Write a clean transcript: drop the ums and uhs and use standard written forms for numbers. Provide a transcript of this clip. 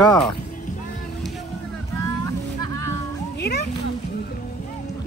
Mira.